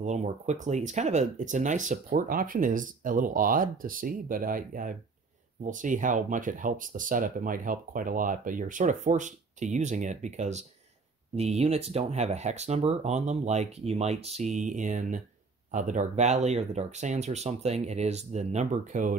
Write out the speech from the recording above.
A little more quickly. It's kind of it's a nice support option. It is a little odd to see, but I we'll see how much it helps the setup. It might help quite a lot, but you're sort of forced to using it because the units don't have a hex number on them like you might see in the Dark Valley or the Dark Sands or something. It is the number code.